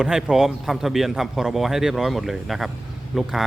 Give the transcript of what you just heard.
ให้พร้อมทำทะเบียนทำพรบให้เรียบร้อยหมดเลยนะครับ ลูกค้า